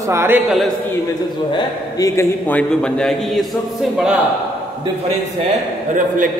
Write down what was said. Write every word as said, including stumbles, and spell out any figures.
सारे कलर्स की इमेजेस जो है एक ही पॉइंट पे बन जाएगी। ये सबसे बड़ा डिफरेंस है रिफ्लेक्टिव।